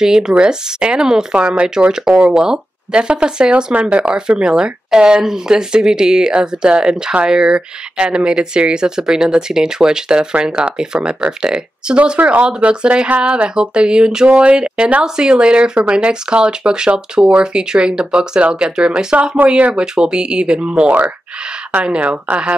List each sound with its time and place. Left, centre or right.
0.0 s speech: centre
19.5 s speech: right
19.8 s speech: right